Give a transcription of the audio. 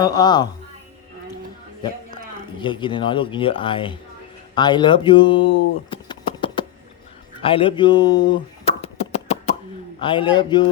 อ้าว อย่ากินน้อยๆลูกกินเยอะไอ I love you I love you I love you.